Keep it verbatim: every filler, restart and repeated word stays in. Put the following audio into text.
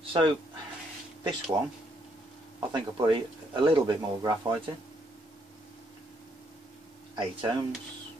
So this one, I think I put a little bit more graphite in, eight ohms.